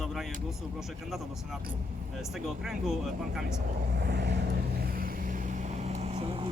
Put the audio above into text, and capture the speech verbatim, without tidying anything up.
Zabranie głosu proszę kandydata do Senatu z tego okręgu, pan Kamil Sobota. Szanowni